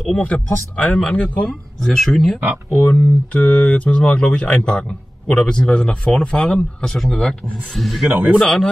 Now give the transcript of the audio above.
Oben auf der Postalm angekommen. Sehr schön hier. Ja. Und jetzt müssen wir, glaube ich, einparken. Oder beziehungsweise nach vorne fahren, hast du ja schon gesagt. Genau. Ohne